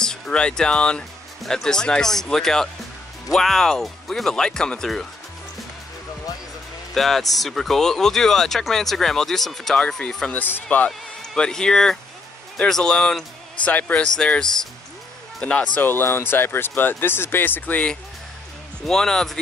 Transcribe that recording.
Right down at this nice lookout. Wow, look at the light coming through. That's super cool. We'll do, check my Instagram. I'll do some photography from this spot. But here, there's a lone cypress. There's the not so lone cypress. But this is basically one of